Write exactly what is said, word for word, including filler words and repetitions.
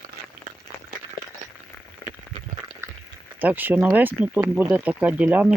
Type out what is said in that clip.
Так що на весну тут буде така діляночка.